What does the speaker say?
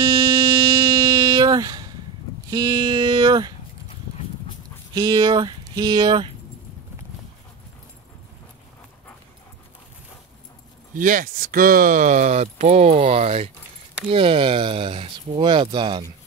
Here, here, here, here. Yes, good boy. Yes, well done.